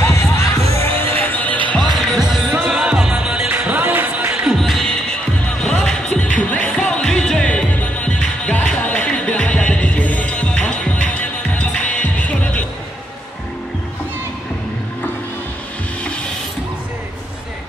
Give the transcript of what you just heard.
Round 2. Round 2. Next song DJ. Gak ada, tapi bilang aja ada DJ. Oke. Let's go DJ.